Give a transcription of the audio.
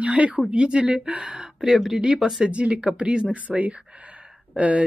Их увидели, приобрели, посадили капризных своих.